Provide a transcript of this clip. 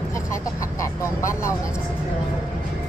คล้ายๆกับผักกาดดองบ้านเรานะจ๊ะ